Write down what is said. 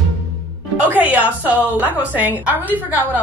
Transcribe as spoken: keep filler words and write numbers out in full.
Okay, y'all, so like I was saying, I really forgot what I